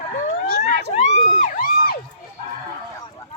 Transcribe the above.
นี่ค่ะชมพู